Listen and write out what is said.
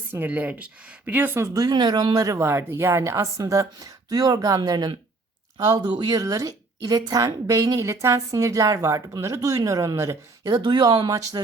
Sinirleridir. Biliyorsunuz duyu nöronları vardı. Yani aslında duyu organlarının aldığı uyarıları ileten, beyne ileten sinirler vardı. Bunları duyu nöronları ya da duyu almaçları.